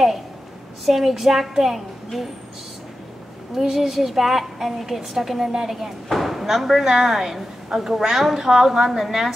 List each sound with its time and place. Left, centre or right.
0.8 s a woman's voice: centre
3.5 s a woman's voice: centre